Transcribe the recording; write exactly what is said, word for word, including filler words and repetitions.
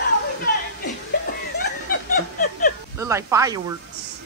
Look like fireworks.